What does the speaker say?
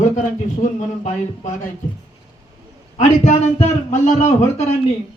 होळकरांची सून म्हणून बाहेर बघायचे. आणि त्यानंतर मल्हारराव होळकरांनी.